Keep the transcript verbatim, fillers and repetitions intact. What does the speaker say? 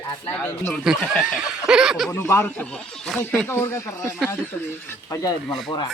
నువ్వు బారు పంచాయతీ మళ్ళీ పోరా.